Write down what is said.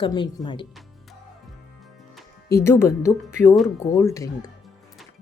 Comment ಮಾಡಿ. ಇದು ಬಂದು pure gold ring.